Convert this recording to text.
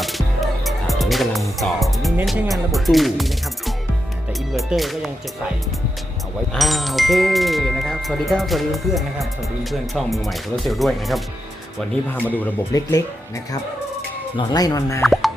ตอนนี้กำลังต่อนี่เน้นใช้งานระบบตู้นะครับ แต่อินเวอร์เตอร์ก็ยังจะใส่ เอาไว้โอเคนะครับ สวัสดีครับ สวัสดีเพื่อนๆนะครับ สวัสดีเพื่อนๆช่องมือใหม่โซลาร์เซลล์ด้วยนะครับ วันนี้พามาดูระบบเล็กๆนะครับ นอนไร่นอนนา